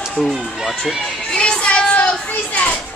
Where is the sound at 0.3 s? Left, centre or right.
Centre.